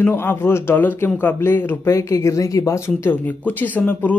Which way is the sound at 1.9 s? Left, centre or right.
Left.